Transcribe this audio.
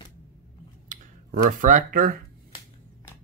Refractor.